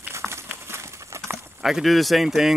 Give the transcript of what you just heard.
I could do the same thing.